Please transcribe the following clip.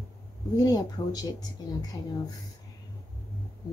Really approach it in a kind of